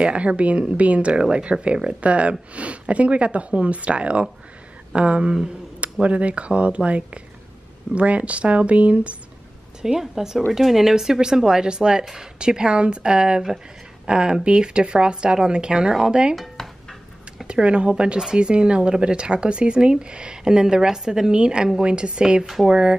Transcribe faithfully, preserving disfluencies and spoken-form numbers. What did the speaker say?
Yeah, her bean, beans are like her favorite. The, I think we got the home style. Um, what are they called? Like ranch style beans. So yeah, that's what we're doing. And it was super simple. I just let two pounds of uh, beef defrost out on the counter all day. Threw in a whole bunch of seasoning, a little bit of taco seasoning. And then the rest of the meat I'm going to save for